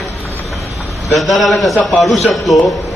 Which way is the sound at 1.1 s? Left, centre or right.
Centre.